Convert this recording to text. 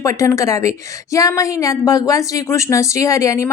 पठण करावे. या महिन्यात भगवान श्रीकृष्ण, श्रीहरी आणि.